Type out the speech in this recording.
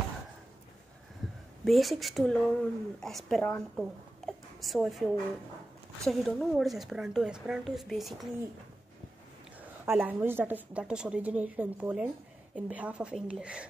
Basics to learn Esperanto. So if you don't know what is Esperanto, Esperanto is basically a language that is originated in Poland in behalf of English.